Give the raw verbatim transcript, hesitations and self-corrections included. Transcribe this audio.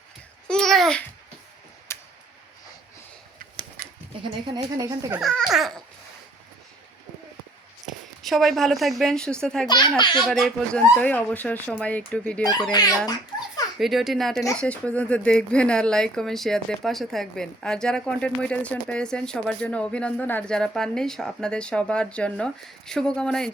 এখানে এখানে এখানে এখান থেকে দাও। সবাই ভালো থাকবেন, সুস্থ থাকবেন। আজকে এই পর্যন্তই। অবসর সময় একটু ভিডিও করে নিলাম। ভিডিওটি না টেনে শেষ পর্যন্ত দেখবেন আর like, comment, share দিয়ে পাশে থাকবেন। আর যারা কন্টেন্ট মনিটাইজেশন পেয়েছেন সবার জন্য অভিনন্দন, আর যারা পাননি আপনাদের সবার জন্য শুভকামনা।